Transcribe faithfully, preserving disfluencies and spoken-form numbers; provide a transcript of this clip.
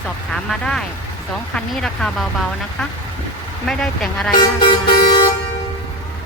สอบถามมาได้สองคันนี้ราคาเบาๆนะคะ ไม่ได้แต่งอะไรมากมาย